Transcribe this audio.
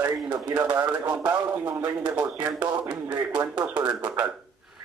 Ahí lo quiera pagar de contado, tiene un 20% de descuento sobre el total.